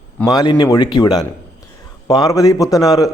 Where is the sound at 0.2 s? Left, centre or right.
Centre.